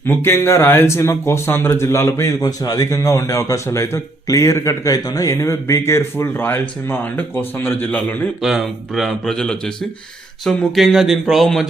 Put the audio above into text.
ముఖ్యంగా రాయలసీమ, కోస్తాంధ్ర జిల్లాలపై ఇది కొంచెం అధికంగా ఉండే అవకాశాలు అయితే క్లియర్ కట్గా అయితే ఉన్నాయి. Anyway be careful Rayalaseema and Kostandhra జిల్లాలోని ప్రజలు వచ్చేసి. సో ముఖ్యంగా దీని ప్రభావం.